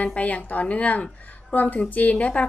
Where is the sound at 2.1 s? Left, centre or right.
Left.